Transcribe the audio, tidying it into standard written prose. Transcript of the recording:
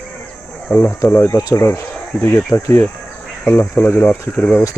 আল্লাহ তাআলা এই বাচ্চাটার দিকে তাকিয়ে আল্লাহ তাআলা যেন আর্থিকের ব্যবস্থা।